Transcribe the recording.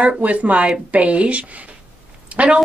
Start with my beige. I don't